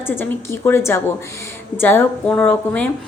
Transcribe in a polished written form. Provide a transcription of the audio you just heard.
যে আমি কী করে যাব। যাই হোক, কোনো রকমে।